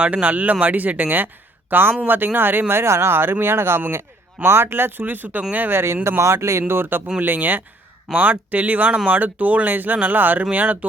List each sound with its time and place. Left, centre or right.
0.0 s speech: right
2.7 s speech: right
4.4 s speech: right
5.4 s speech: right
5.6 s speech: right
7.2 s speech: right